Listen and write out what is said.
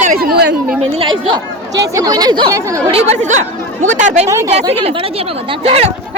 આવે છે, હું એમ મેલીને આવીશ જો. એ કોઈ નહીં જો, ઘોડી ઉપરથી જો. હું તાર ભાઈ મને ગયા છે કે હેડો.